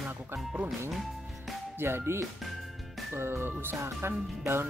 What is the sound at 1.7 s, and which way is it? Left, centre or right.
Speech, right.